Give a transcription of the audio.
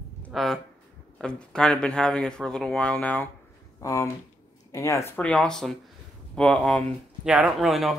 I've kind of been having it for a little while now. And yeah, it's pretty awesome. But yeah, I don't really know if